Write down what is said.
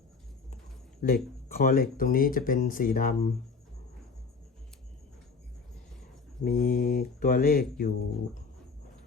เหล็กคอเหล็กตรงนี้จะเป็นสีดำ มีตัวเลขอยู่